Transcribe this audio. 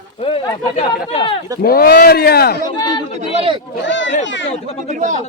Morya.